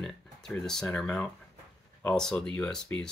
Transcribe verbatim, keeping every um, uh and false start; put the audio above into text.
Through the center mount. Also, the U S B is